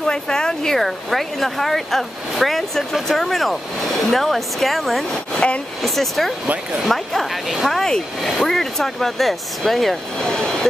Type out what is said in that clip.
Who I found here, right in the heart of Grand Central Terminal, Noah Scanlon and his sister, Micah. Micah. Howdy. Hi. We're here to talk about this right here.